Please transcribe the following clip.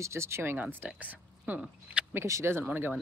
She's just chewing on sticks. Because she doesn't want to go in.